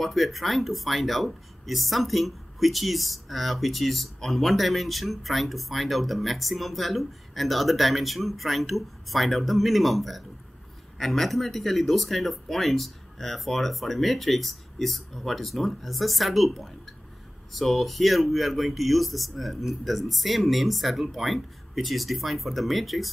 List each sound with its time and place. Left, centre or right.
0.0 s speech: centre